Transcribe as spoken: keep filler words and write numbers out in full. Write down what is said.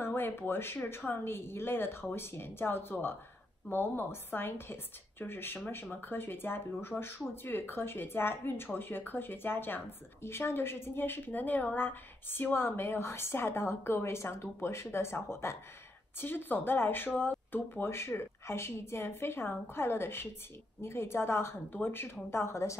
为博士创立一类的头衔，叫做某某 scientist，就是什么什么科学家，比如说数据科学家、运筹学科学家这样子。以上就是今天视频的内容啦，希望没有吓到各位想读博士的小伙伴。其实总的来说，读博士还是一件非常快乐的事情，你可以交到很多志同道合的小。